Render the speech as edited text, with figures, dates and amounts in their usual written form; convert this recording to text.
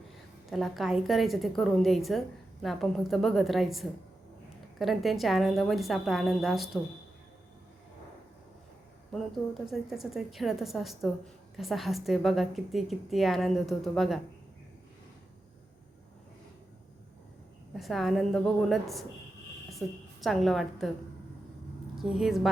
त्याला काय करायचं ते करून द्यायचं आणि आपण फक्त बघत राहायचं, कारण त्यांच्या आनंदामध्येच आपला आनंद असतो. म्हणून तो त्याचा त्याचा ते खेळतच असतो. कसा हसतोय बघा, किती किती आनंद होतो तो बघा. असा आनंद बघूनच असं चांगलं वाटतं की हेच.